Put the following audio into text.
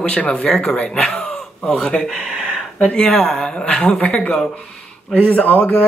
Wish I'm a Virgo right now. Okay. But yeah, Virgo. This is August.